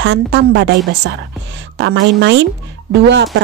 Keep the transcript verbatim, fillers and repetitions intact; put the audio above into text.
Dihantam badai besar. Tak main-main, dua.